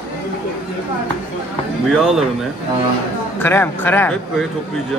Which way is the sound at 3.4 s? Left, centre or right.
Centre.